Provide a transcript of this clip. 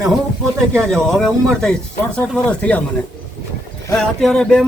હું પોતે ક્યાં જાઉં? હવે ઉંમર થઈ, 67 વર્ષ થયા મને. હવે અત્યારે બે.